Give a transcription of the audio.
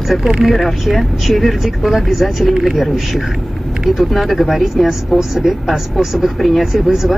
Церковная иерархия, чей вердикт был обязателен для верующих. И тут надо говорить не о способе, а о способах принятия вызова.